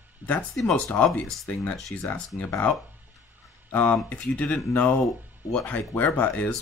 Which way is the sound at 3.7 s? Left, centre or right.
Left.